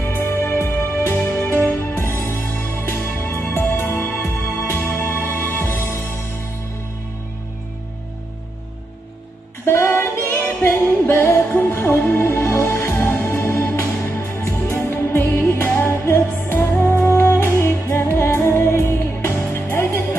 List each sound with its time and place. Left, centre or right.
0.1 s music: left
9.7 s music: left